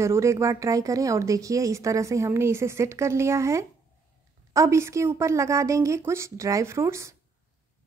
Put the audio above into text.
ज़रूर एक बार ट्राई करें। और देखिए इस तरह से हमने इसे सेट कर लिया है। अब इसके ऊपर लगा देंगे कुछ ड्राई फ्रूट्स।